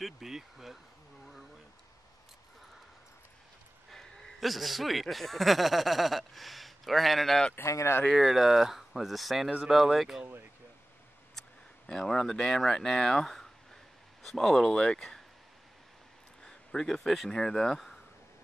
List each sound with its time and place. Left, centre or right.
0.0 s speech: centre
3.9 s a man's voice: centre
7.6 s speech: left
8.1 s speech: centre
11.3 s speech: centre
16.4 s speech: centre